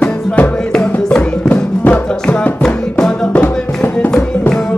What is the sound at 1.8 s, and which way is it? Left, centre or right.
Music, left.